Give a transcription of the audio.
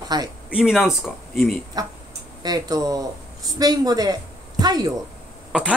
はい。意味なんすか？意味。あ、スペイン語で太陽。あ、太